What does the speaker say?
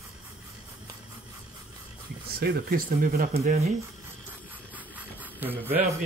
You can see the piston moving up and down here. When the valve